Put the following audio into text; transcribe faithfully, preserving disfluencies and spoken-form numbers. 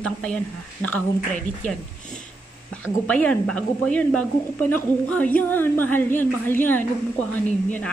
Utang pa yan ha. Naka-home credit yan. Bago pa yan, bago pa yan, bago ko pa nakuha yan. Mahal yan, mahal yan. Huwag mo kuhanin yan.